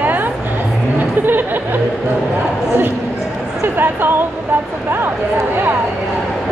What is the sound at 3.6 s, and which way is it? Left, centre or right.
Speech, right.